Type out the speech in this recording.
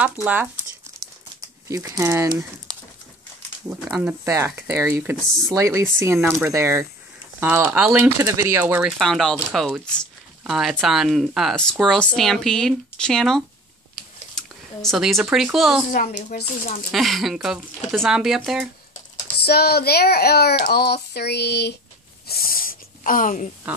Top left, if you can look on the back there, you can slightly see a number there. I'll link to the video where we found all the codes. It's on Squirrel Stampede channel. So these are pretty cool. Where's the zombie? Where's the zombie? Go put the zombie up there. So there are all three.